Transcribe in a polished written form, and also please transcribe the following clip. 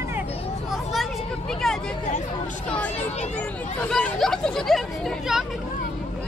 Aslan çıkıp bir gelecek. Ben daha çok yapıştıracağım.